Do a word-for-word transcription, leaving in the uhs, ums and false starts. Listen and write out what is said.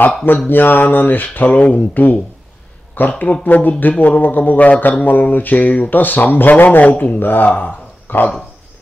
ఆత్మజ్ఞాన నిష్టలో ఉంటూ కర్తృత్వ బుద్ధిపూర్వకముగా కర్మలను చేయుట సంభవం అవుతుందా? కాదు.